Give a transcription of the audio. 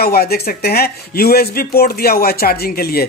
हुआ है, देख सकते हैं। यूएसबी पोर्ट दिया हुआ है चार्जिंग के लिए।